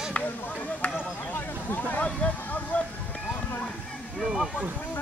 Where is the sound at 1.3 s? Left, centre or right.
Left.